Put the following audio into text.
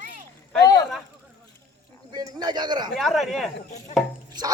ஏய், நீ யார்றா? இப்ப என்ன கேக்குற? நீ யார்றா நீ?